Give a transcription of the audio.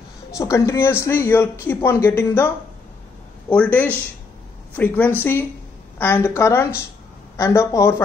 So continuously you will keep on getting the voltage, frequency and the currents and the power.